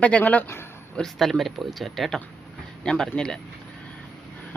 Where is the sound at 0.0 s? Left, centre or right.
Left.